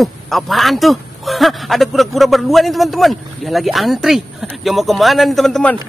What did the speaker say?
Apaan tuh? Ada kura-kura berdua nih teman-teman. Dia lagi antri. Dia mau kemana nih teman-teman?